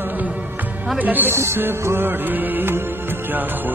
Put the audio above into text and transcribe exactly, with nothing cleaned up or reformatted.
हाँ बेटा। इससे बड़ी क्या।